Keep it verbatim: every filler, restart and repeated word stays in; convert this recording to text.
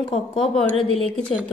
Cocoa powder ഇതിലേക്ക് ചേർത്ത്.